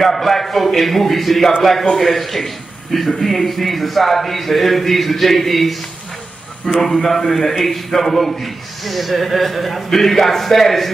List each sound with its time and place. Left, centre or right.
0.0 s a man's voice: centre